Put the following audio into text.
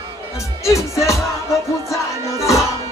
Him seh, "Go and go put on your tongue."